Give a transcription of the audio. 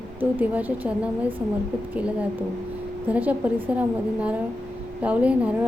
तो देवाच्या चरणामध्ये समर्पित केला जातो. घराच्या परिसरामध्ये नारळ लावलेले नारळ.